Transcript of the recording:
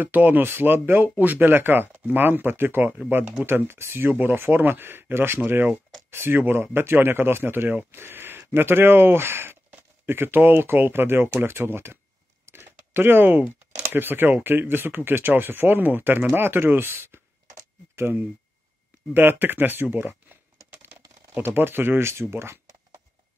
Tonus labiau už beleką. Man patiko vat būtent Sjuboro forma ir aš norėjau Sjuboro, bet jo niekados neturėjau. Neturėjau iki tol, kol pradėjau kolekcionuoti. Turėjau, kaip sakiau, visokių keisčiausių formų, terminatorius, ten, bet tik ne Sjuborą. O dabar turiu ir Sjuborą.